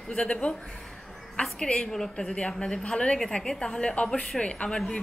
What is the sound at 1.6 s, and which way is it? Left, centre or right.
A woman's voice, left.